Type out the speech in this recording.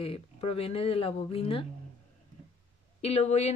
Proviene de la bobina y lo voy a